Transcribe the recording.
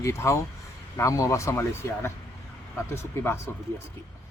Gi tahu namo bahaso Malaysia nah. Lepah tu Supi basuh dio sikit.